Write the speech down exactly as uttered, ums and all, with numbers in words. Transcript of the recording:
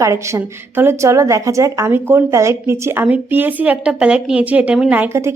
Correction. তাহলে চলো দেখা যাক আমি কোন প্যালেট নিচ্ছি। আমি পিএসির একটা প্যালেট নিয়েছি, এটা আমি নাইকা থেকে।